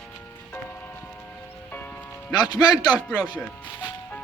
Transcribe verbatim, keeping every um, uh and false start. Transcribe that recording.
Na cmentarz proszę!